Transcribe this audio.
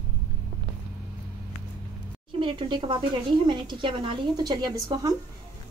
मेरे टुंडे कबाबी रेडी है, मैंने टिकिया बना ली है। तो चलिए अब इसको हम